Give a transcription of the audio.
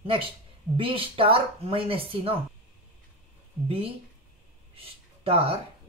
Next, B star minus C, no? B star.